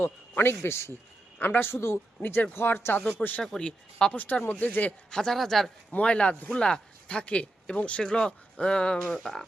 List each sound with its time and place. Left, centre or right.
0.0 s a man's voice: left
2.2 s speech: left
3.2 s a man's voice: centre
4.1 s a man's voice: left
5.1 s speech: centre
5.9 s speech: centre